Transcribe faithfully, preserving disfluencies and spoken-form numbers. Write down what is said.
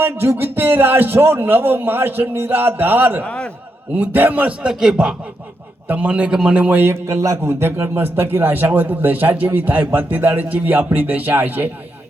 જુગતે રાશો નવ માસ નિરાધાર, ઊંધે મસ્તકે બા. તમને કે મને હું એક કલાક ઊંધે મસ્તકી રાશા હોય તો દશા જેવી થાય, ભત્તી દાડે ચેવી આપણી દશા હશે.